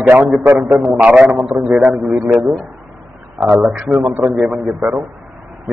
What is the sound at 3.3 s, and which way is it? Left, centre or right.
A man's voice, centre.